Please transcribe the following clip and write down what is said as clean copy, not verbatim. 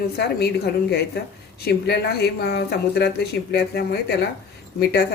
नुसार मीठ घालून घ्यायचं. शिंपल्याला हे समुद्रातले शिंपले असल्यामुळे त्याला मिठाचा.